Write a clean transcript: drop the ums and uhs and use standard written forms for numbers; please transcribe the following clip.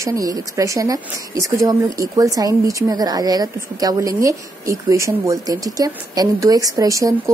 ये एक एक्सप्रेशन है, इसको जब हम लोग इक्वल साइन बीच में अगर आ जाएगा तो उसको क्या बोलेंगे, इक्वेशन बोलते हैं, ठीक है। यानी दो एक्सप्रेशन को।